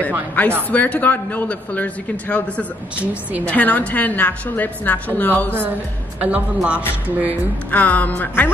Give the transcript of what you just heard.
Fine, I swear to God, no lip fillers. You can tell this is juicy now. 10 on 10, natural lips, natural nose. I love the lash glue. I